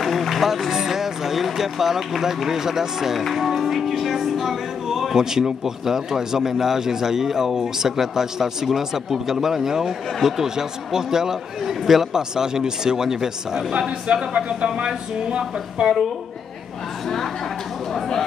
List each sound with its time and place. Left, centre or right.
0.0 s music: centre
0.7 s speech: centre
5.1 s speech: centre
13.7 s a sound: right
17.9 s chatter: centre